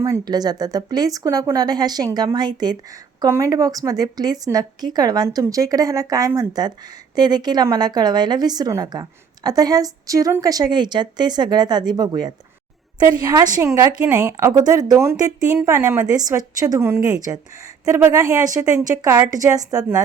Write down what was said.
म्हटलं जातं. तर प्लीज कुणाकुणाला ह्या शेंगा माहिती आहेत कमेंट बॉक्समध्ये प्लीज नक्की कळवा आणि तुमच्या इकडे ह्याला काय म्हणतात ते देखील आम्हाला कळवायला विसरू नका. आता ह्या चिरून कशा घ्यायच्यात ते सगळ्यात आधी बघूयात. तर ह्या शेंगा की नाही अगोदर 2 ते 3 पाण्यामध्ये स्वच्छ धुवून घ्यायच्यात. तर बघा, हे असे त्यांचे काट जे असतात ना.